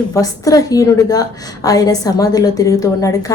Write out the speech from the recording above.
వస్త్రహీనుడిగా ఆయన సమాధిలో తిరుగుతూ ఉన్నాడు.